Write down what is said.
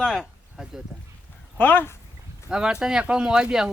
હા, જોતા. હા. હવે વળતર એકલો મોય બેહું.